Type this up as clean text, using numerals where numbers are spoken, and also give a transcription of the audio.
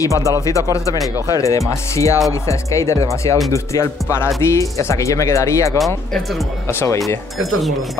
Y pantaloncitos cortos también hay que coger. Demasiado quizás skater, demasiado industrial para ti. O sea que yo me quedaría con Estos molan. Los Obey. Estos molan.